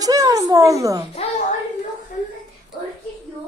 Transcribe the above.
Uçuyor mu oğlum? Hem oğlum yok hem de erkek yok.